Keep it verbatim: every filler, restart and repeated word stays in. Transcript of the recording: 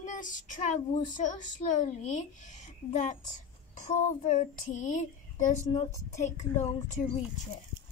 Happiness travels so slowly that poverty does not take long to reach it.